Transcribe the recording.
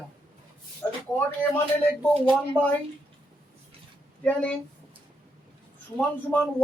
তাহলে cot a মানে লিখবো 1 by tan a সমান সমান।